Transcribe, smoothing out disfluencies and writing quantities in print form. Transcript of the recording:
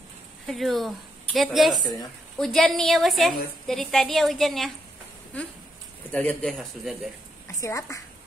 Aduh, lihat guys. Hasilnya. Hujan nih ya bos ya. Dari tadi ya hujan ya. Kita lihat deh hasilnya guys. Hasil apa?